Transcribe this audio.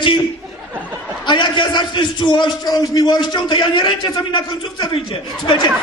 A jak ja zacznę z czułością, z miłością, to ja nie ręczę, co mi na końcówce wyjdzie. Czy będzie.